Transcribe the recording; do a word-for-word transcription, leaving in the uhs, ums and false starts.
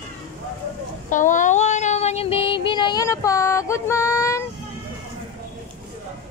Kawawa naman yung baby na yan. Napagod man.